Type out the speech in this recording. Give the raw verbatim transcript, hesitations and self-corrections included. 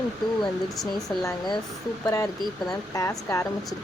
Two வந்துடுச்சுனே சொல்லாங்க. சூப்பராக இருக்குது. இப்போ தான் டாஸ்க் ஆரம்பிச்சிருக்கு.